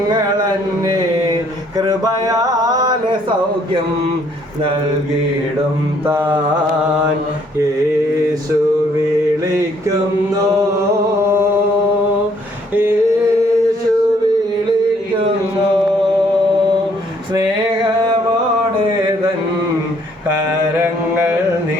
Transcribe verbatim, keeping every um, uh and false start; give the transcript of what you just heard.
ങ്ങളെന്നെ കൃപയാലെ സൗഖ്യം നൽകിടും താൻ. യേശു വിളിക്കുന്നു, യേശു വിളിക്കുന്നു, സ്നേഹമോടെ തൻ കരങ്ങൾ.